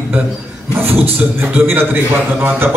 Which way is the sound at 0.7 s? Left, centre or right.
Right.